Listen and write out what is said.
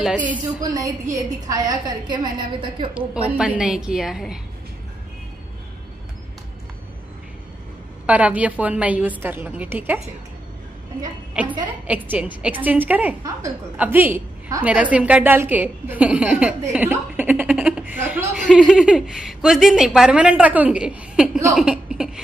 तेजू को नहीं ये दिखाया करके मैंने अभी तक ये ओपन नहीं किया है। और अब ये फोन मैं यूज कर लूंगी, ठीक है? एक्सचेंज करें? हाँ बिल्कुल। अभी हाँ, मेरा सिम कार्ड डाल के देख लो, रख लो। कुछ दिन नहीं, परमानेंट रखूंगी। लो।